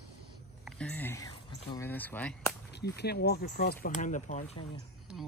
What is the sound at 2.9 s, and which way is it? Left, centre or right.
Speech, left.